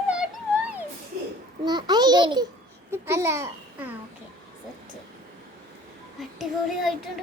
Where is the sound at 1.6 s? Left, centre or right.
Centre.